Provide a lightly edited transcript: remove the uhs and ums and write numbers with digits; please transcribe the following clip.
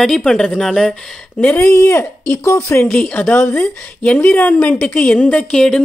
Study பண்ணுறதுனால நிறைய eco friendly, அதாவது என்விரான்மெண்ட்டுக்கு எந்த கேடும்.